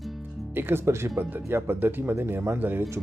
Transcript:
एकस्पर्शी पद्धत. या पद्धतीमध्ये निर्माण झालेले.